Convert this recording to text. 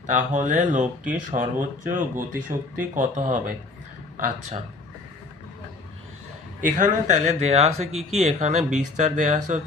তাহলে লোকটির সর্বোচ্চ গতিশক্তি কত হবে? আচ্ছা, এখানে তাহলে দেয়া আছে কি কি? এখানে বিস্তার দেয়া আছে।